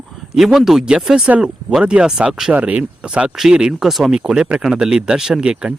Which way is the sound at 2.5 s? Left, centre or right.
Right.